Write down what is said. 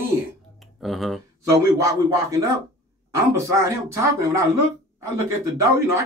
In. Uh-huh. So we walking up. I'm beside him talking. When I look at the door, you know, I